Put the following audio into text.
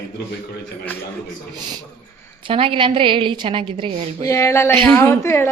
ಇದ್ರು ಬೈಕೊಳ್ಳಿ, ಚೆನ್ನಾಗಿಲ್ಲ ಅಂದ್ರೆ ಬೈಕೊಳ್ಳಿ. ಚೆನ್ನಾಗಿಲ್ಲ ಅಂದ್ರೆ ಹೇಳಿ, ಚೆನ್ನಾಗಿದ್ರೆ ಹೇಳ್ಬಿಡಿ. ಹೇಳಲ್ಲ, ಯಾವತ್ತೂ ಹೇಳಲ್ಲ.